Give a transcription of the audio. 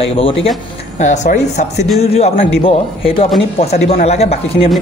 লাগিব। গতিকে চৰি, ছাবচিডি যিটো আপোনাক দিব, সেইটো আপুনি পইচা দিব নালাগে, বাকীখিনি আপুনি।